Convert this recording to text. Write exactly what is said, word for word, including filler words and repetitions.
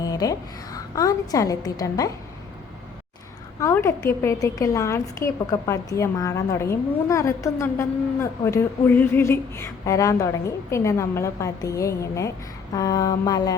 നേരെ ആനച്ചാലെത്തിയിട്ടുണ്ട്. അവിടെ എത്തിയപ്പോഴത്തേക്ക് ലാൻഡ്സ്കേപ്പൊക്കെ പതിയെ മാറാൻ തുടങ്ങി. മൂന്നാർ എത്തുന്നുണ്ടെന്ന് ഒരു ഉൾവിളി വരാൻ തുടങ്ങി. പിന്നെ നമ്മൾ പതിയെ ഇങ്ങനെ മല.